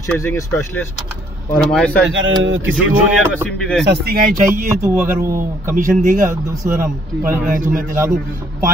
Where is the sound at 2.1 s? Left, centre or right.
Right.